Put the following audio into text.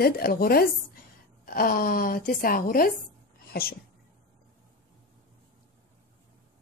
الغرز 9 غرز حشو.